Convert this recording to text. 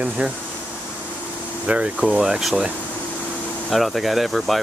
In here. Very cool, actually. I don't think I'd ever buy